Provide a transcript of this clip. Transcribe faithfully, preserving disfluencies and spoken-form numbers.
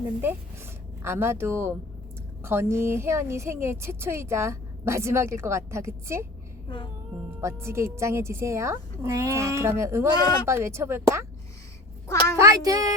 했는데 아마도 건이 혜연이 생애 최초이자 마지막일 것 같아, 그치? 음, 멋지게 입장해 주세요. 네. 자, 그러면 응원을 한번 외쳐볼까? 파이팅!